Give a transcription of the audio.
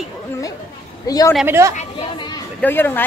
Đi vô nè mấy đứa. Đi vô đường này.